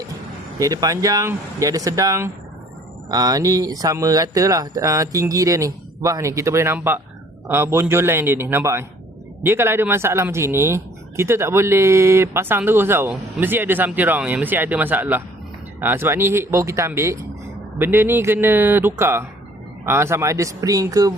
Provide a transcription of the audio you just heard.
Dia ada panjang, dia ada sedang. Ni sama rata lah tinggi dia ni. Valve ni kita boleh nampak bonjolan dia ni, nampak ni. Dia kalau ada masalah macam ni, kita tak boleh pasang terus tau. Mesti ada something wrong ni, mesti ada masalah. Sebab ni head baru kita ambil. Benda ni kena tukar. Sama ada spring ke.